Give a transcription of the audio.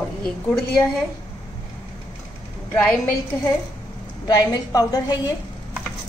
ये गुड़ लिया है, ड्राई मिल्क है, dry milk powder है ये।